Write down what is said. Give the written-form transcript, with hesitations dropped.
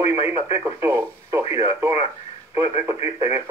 Ima preko 100.000 tona, to je preko 300 i nešto.